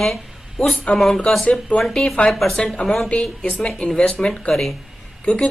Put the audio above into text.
हैं उस अमाउंट का सिर्फ 25% अमाउंट ही इसमें इन्वेस्टमेंट करें, क्योंकि।